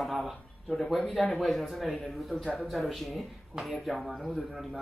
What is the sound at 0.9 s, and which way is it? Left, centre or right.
Speech, centre.